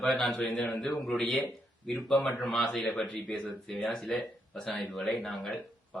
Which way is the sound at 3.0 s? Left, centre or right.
Centre.